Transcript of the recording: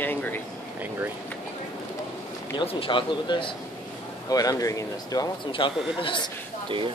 Angry. Angry. You want some chocolate with this? Oh wait, I'm drinking this. Do I want some chocolate with this? Do you?